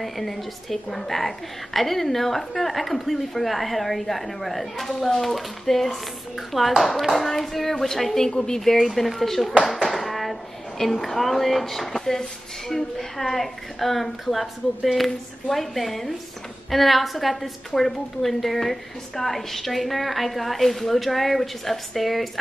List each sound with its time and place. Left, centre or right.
0.0 s a woman's voice: centre
9.7 s a sound: centre
10.8 s a woman's voice: centre
15.0 s a woman's voice: centre